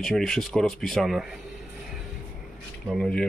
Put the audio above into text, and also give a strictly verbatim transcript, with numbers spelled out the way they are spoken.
Będziecie mieli wszystko rozpisane. Mam nadzieję,